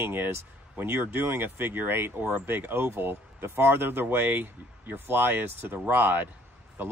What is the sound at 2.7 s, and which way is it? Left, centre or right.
Speech, right.